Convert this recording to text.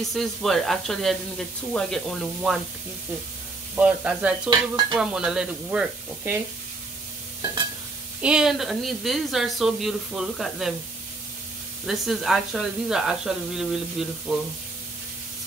Pieces, but actually I didn't get two, I get only one piece. But as I told you before, I'm gonna let it work, okay? And I need, these are so beautiful. Look at them. These are actually really, really beautiful.